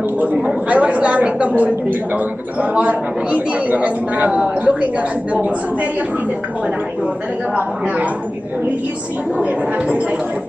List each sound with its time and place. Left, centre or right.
0.7 s a woman's voice: right
2.7 s a woman's voice: right
9.4 s a woman's voice: right